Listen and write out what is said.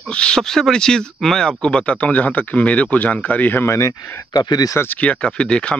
सबसे बड़ी चीज़ मैं आपको बताता हूँ, जहाँ तक मेरे को जानकारी है, मैंने काफ़ी रिसर्च किया, काफ़ी देखा।